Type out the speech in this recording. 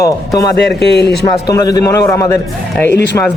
তোমাদেরকে ইলিশ মাছ, তোমরা যদি মনে করো আমাদের ইলিশ মাছ।